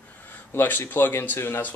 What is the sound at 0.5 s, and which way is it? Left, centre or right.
Speech, left.